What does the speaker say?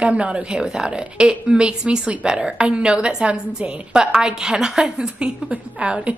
I'm not okay without it. It makes me sleep better. I know that sounds insane, but I cannot sleep without it.